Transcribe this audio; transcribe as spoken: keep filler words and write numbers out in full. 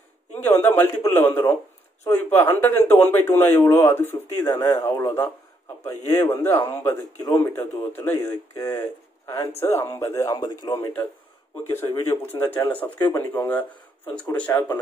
இங்கே வந்தால் மல்டிபிளில் வந்துடும். ஸோ இப்போ hundred into one by டூனா எவ்வளோ? அது ஃபிஃப்டி தானே, அவ்வளோதான். அப்போ ஏ வந்து ஐம்பது கிலோமீட்டர் தூரத்தில் இருக்குது. ஆன்சர் ஐம்பது, ஐம்பது kilometre. Okay, so video பிடிச்சிருந்தா சேனலை சப்ஸ்கிரைப் பண்ணிக்கோங்க, ஃப்ரெண்ட்ஸ் கூட ஷேர் பண்ணுங்க.